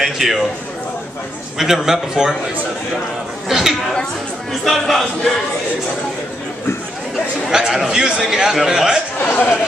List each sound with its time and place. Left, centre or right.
0.0 s a man's voice: centre
1.6 s a man's voice: centre
3.4 s a man's voice: centre
7.5 s a man's voice: centre
9.2 s speech: left